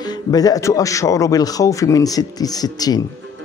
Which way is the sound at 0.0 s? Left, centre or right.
Centre.